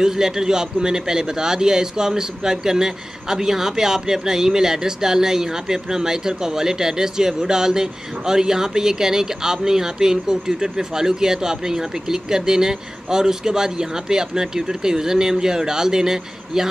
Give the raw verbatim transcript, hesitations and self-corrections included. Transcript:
News letter जो आपको मैंने पहले बता दिया है, इसको आपने सब्सक्राइब करना है। अब यहाँ पे आपने अपना ईमेल एड्रेस डालना है, यहाँ पे अपना माइथर का वॉलेट एड्रेस जो है वो डाल दें। और यहाँ पे ये कह रहे हैं कि आपने यहाँ पे इनको ट्विटर पे फॉलो किया है तो आपने यहाँ पे क्लिक कर देना है और उसके बाद यहाँ पे अपना ट्विटर का यूज़र नेम जो है वो डाल देना है। यहाँ।